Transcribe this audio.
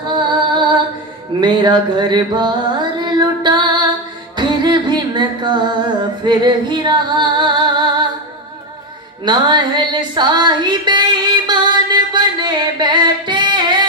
मेरा घर बार लुटा फिर भी मैं काफिर ही रहा। नाअहल साहिब ईमान बने बैठे।